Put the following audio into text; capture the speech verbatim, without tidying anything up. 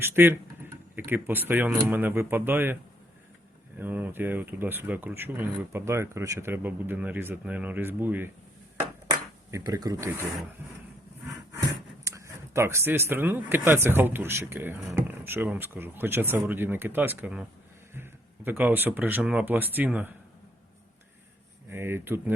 Штир, який постійно у мене випадає. От, я його туди-сюди кручу, він випадає. Коротше, треба буде нарізати, наверное, різьбу і, і прикрутити його. Так, з цієї сторони, ну, китайці халтурщики, що я вам скажу. Хоча це вроді не китайська, але така ось прижимна пластина. І тут не